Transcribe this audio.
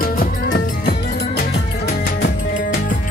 (no speech)